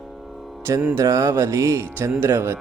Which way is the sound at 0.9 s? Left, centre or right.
Right.